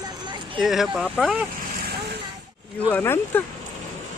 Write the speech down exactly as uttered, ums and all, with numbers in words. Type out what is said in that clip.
ये है पापा, यू अनंत।